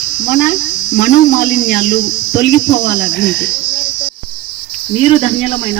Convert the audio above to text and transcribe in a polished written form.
మన మనోమాలిన్యాలు తొలగిపోవాలి అగ్నికి. మీరు ధన్యులమైన.